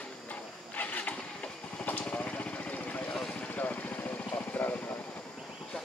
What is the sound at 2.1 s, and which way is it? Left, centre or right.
Vehicle, left.